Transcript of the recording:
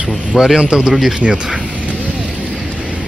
Вариантов других нет.